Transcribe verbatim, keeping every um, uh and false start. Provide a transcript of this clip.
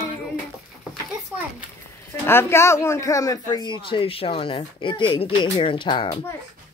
This one. I've got one coming for you too, Shauna. It didn't get here in time. What?